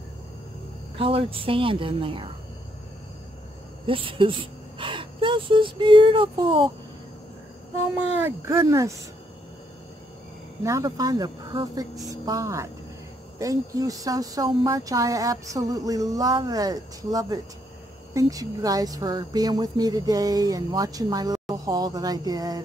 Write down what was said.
colored sand in there. This is beautiful. Oh my goodness. Now to find the perfect spot. Thank you so, so much. I absolutely love it. Love it. Thanks you guys for being with me today and watching my little haul that I did.